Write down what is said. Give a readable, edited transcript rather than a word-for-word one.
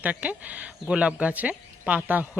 থাকে গোলাপ গাছে পাতা।